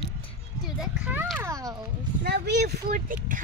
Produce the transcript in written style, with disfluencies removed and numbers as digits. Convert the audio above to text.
To the cows. Now we for the.